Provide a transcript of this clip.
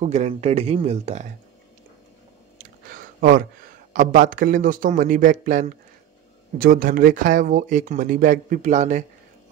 Guaranteed ही मिलता है। और अब बात कर लें दोस्तों money back plan. जो धनरेखा है वो एक मनी बैक भी प्लान है।